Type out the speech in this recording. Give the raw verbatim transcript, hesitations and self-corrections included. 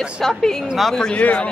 Shopping. Not for you.